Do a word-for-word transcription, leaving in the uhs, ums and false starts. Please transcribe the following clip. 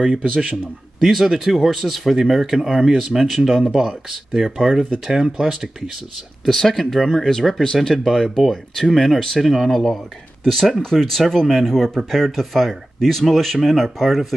You position them. These are the two horses for the American Army as mentioned on the box. They are part of the tan plastic pieces. The second drummer is represented by a boy. Two men are sitting on a log. The set includes several men who are prepared to fire. These militiamen are part of the